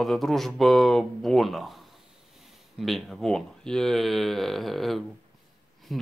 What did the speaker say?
De drujbă bună. Bine, bun. E.